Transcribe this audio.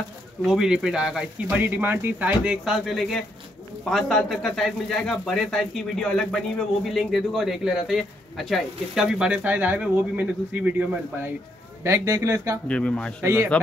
तो वो भी रिपीट आएगा। इसकी बड़ी डिमांड थी। साइज 1 साल से लेके 5 साल तक का साइज मिल जाएगा। बड़े साइज की वीडियो अलग बनी हुई है, वो भी लिंक दे दूंगा, देख लेना, सही है। अच्छा, इसका भी बड़े साइज आए हुए, वो भी मैंने दूसरी वीडियो में बनाई। बैग देख लो इसका, ये भी माशाल्लाह। सही है।